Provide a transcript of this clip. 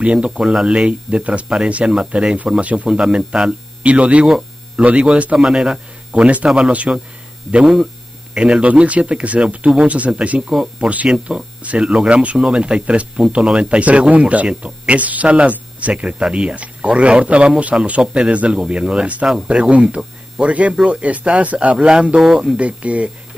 Cumpliendo con la ley de transparencia en materia de información fundamental. Y lo digo de esta manera, con esta evaluación, en el 2007 que se obtuvo un 65%, logramos un 93.97%. Es a las secretarías. Correcto. Ahorita vamos a los OPDs del gobierno del estado. Pregunto, por ejemplo, estás hablando de que